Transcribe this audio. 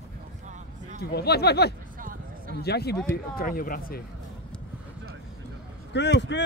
Ty vole, pojď, pojď, pojď. Oni dělají chyby ty krajní obránci. V klidu, v klidu.